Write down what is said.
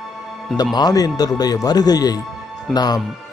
இந்த மாவேந்தருடைய வருகையை நாம்